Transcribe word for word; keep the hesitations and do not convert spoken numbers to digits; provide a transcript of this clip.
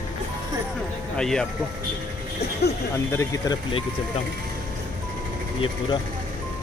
आइए आपको अंदर की तरफ लेके चलता हूँ। ये पूरा।